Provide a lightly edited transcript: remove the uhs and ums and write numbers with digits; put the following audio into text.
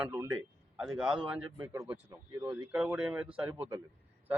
దాంట్లో ఉండే అది కాదు అని చెప్పి మేము ఇక్కడికి వచ్చినాం. ఈరోజు ఇక్కడ కూడా ఏమైతే సరిపోతలేదు.